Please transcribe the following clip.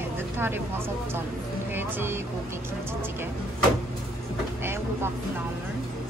느타리 버섯전, 돼지고기 김치찌개, 애호박나물.